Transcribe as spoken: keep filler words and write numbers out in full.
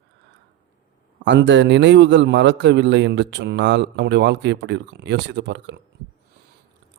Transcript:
அந்த நினைவுகள் மறக்கவில்லை என்று சொன்னால் நம்முடைய வாழ்க்கை எப்படி இருக்கும்? யோசித்து பார்க்கணும்.